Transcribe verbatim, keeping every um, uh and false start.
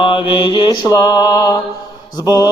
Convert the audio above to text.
Відійшла. З.